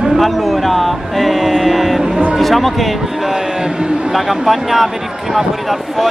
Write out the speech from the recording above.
Allora, diciamo che la campagna per il clima fuori dal